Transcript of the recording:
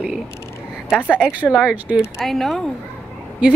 That's an extra large, dude. I know. You